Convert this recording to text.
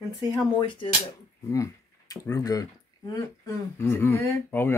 And see how moist is it? Real good. Mm-mm. Is it good? Oh, yeah.